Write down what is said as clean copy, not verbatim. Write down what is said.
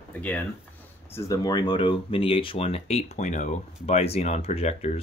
Again, this is the Morimoto Mini H1 8.0 Bixenon projectors.